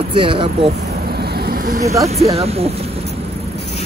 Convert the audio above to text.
Zera boffa. Quindi da zera boffa.